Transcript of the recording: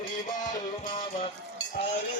बाळू मामा. अरे.